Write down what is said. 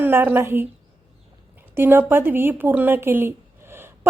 नाही. तिनं पदवी पूर्ण केली.